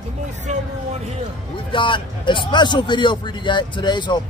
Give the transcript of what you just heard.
The most sober one here. We've got a special video for you guys today, so